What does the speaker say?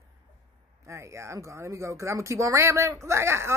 All right, yeah, I'm gone. Let me go because I'm going to keep on rambling because I got